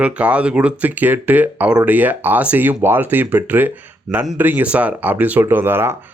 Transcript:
காது கொடுத்து கேட்டு அவருடைய ஆசையும் வாழ்த்தையும் பெற்று நன்றிங்க சார் அப்படின்னு சொல்லிட்டு வந்தாராம்.